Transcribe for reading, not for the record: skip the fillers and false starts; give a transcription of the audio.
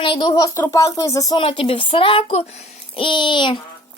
Найду гостру палку і засуну тобі в сраку. І.